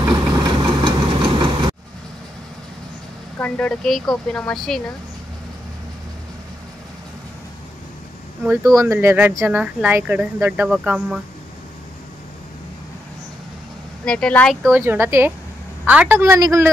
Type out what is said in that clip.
ಕಂಡೋಡು cake ಒಪ್ಪಿನ machine ಮುಲ್ತು ಒಂದುಲ್ಲೆ ರಡ್ಡ್ ಜನ ಲಾಯ್ಕಡ್ ದೊಡ್ಡ ಬೊಕ ಅಮ್ಮ ನೆಟೆ ಲಾಯ್ಕ್ ತೋಜುಂಡು ಅತೆ ಆಟೋಗ್ಲ ನಿಗುಲ್.